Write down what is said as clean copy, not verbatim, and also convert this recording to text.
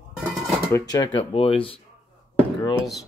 Quick checkup, boys, girls.